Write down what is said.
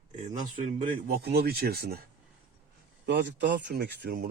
Nasıl söyleyeyim, böyle vakumladı içerisine. Birazcık daha sürmek istiyorum burada.